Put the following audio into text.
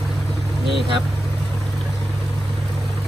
นี่ครับ